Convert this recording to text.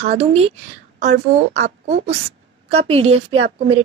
दूँगी और वो आपको उसका PDF भी आपको मेरे।